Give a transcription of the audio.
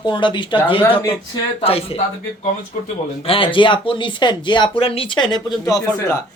15টা 20টা যে যারা যত নিচ্ছে চাইছে। তাদেরকে কমেন্টস করতে বলেন। হ্যাঁ, যে আপু নিছেন, যে আপুরা নিছেন এ পর্যন্ত নিতেছেন। অফারগুলা।